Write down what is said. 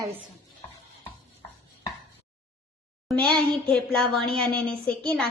મેં અહીં થેપલા વણી અને એને શેકી નાખ્યા.